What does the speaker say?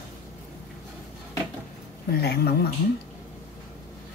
Mình lạng mỏng mỏng.